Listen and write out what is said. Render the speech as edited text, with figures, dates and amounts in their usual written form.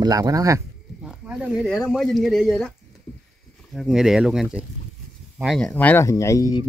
Mình làm cái nó ha. Máy đó nghĩa địa đó, mới dinh nghĩa địa về đó. Nghĩa địa luôn anh chị. Máy đó thì nhạy.